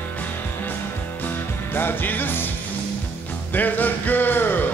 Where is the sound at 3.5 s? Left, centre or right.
Left.